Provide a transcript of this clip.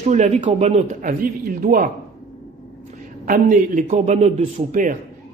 Lavi korbanot aviv, il doit amener les korbanot de son père.